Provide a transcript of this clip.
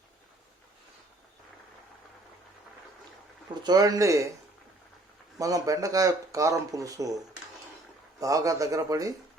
ఇప్పుడు చూడండి, మనం బెండకాయ కారం పులుసు బాగా దగ్గర పడి.